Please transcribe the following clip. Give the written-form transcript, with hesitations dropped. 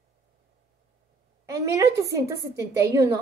En 1871,